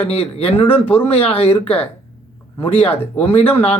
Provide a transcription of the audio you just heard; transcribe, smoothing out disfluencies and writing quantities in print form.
நீர் என்னுடன் பொறுமையாக இருக்க முடியாது. உம்மிடம் நான்